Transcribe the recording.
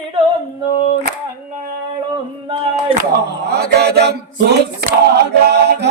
ഞങ്ങളൊന്നായി. സ്വാഗതം സുസ്വാഗതം.